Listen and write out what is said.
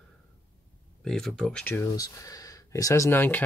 Beaverbrooks Jewellers. It says 9